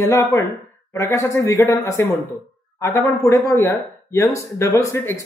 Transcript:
याला आपण प्रकाशाचे विघटन असे म्हणतो. आता आपण पुढे पाहूया Young's double slit.